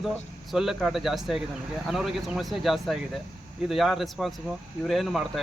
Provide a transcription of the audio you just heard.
ಸೊಳ್ಳೆ ಕಾಟ ಜಾಸ್ತಿ ಆಗಿದೆ ನಮಗೆ, ಅನಾರೋಗ್ಯ ಸಮಸ್ಯೆ ಜಾಸ್ತಿ ಆಗಿದೆ. ಇದು ಯಾರು ರೆಸ್ಪಾನ್ಸಿಬಲ್? ಇವರೇನು ಮಾಡ್ತಾ?